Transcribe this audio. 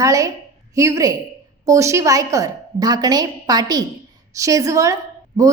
Hiware, Poshi Waikar, Dhakane, Patil, Shejwal.